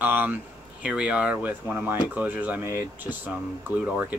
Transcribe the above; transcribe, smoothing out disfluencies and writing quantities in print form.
Here we are with one of my enclosures I made, just some glued orchid